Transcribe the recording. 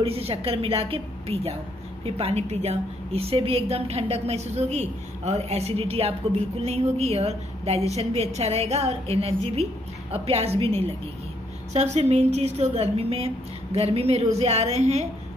थोड़ी सी शक्कर मिला के पी जाओ, फिर पानी पी जाओ। इससे भी एकदम ठंडक महसूस होगी और एसिडिटी आपको बिल्कुल नहीं होगी और डाइजेशन भी अच्छा रहेगा और एनर्जी भी और प्यास भी नहीं लगेगी। सबसे मेन चीज़ तो गर्मी में रोज़े आ रहे हैं।